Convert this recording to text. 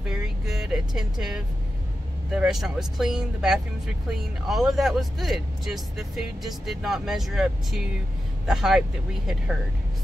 Very good, attentive. The restaurant was clean, the bathrooms were clean, all of that was good. Just the food just did not measure up to the hype that we had heard.